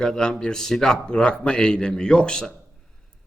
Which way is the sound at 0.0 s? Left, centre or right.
Centre.